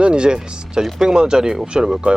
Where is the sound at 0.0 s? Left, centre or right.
Right.